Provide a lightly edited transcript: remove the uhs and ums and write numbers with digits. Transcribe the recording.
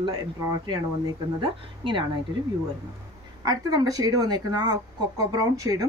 എംബ്രോയിഡറിയാണ് വന്നേക്കുന്നത്. ഇങ്ങനെയാണ് അതിന്റെ ഒരു വ്യൂ വരുന്നത്. അടുത്ത നമ്മുടെ ഷെയ്ഡ് വന്നേക്കുന്ന ആ കൊക്കോ ബ്രൗൺ ഷെയ്ഡും.